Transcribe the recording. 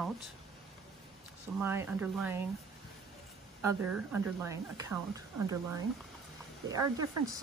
So my underline, other underline, account underline. They are different.